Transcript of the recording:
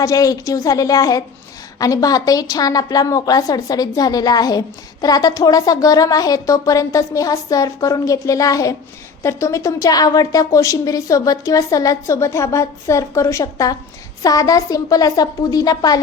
भाज्या एकजीव झालेल्या आहेत आणि भातही छान आपला मोकळा सडसडीत झालेला आहे. तर आता थोडासा गरम आहे तोपर्यंतच मी हा सर्व करून घेतलेला आहे. तर तुम्ही तुमच्या आवडत्या कोशिंबिरीसोबत किंवा सलादसोबत हा भात सर्व करू शकता. साधा सिंपल असा पुदिना पालक.